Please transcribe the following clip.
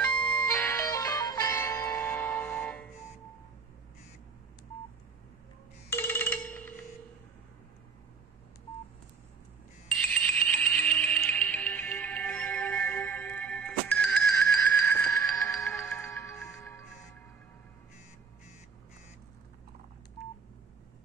(no speech)